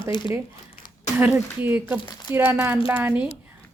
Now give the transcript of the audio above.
इकडे. तर किराणा आणला आणि.